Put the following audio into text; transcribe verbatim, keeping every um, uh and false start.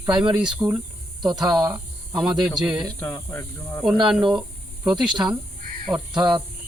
Primary school তথা আমাদের যে অন্যান্য প্রতিষ্ঠান, অর্থাৎ।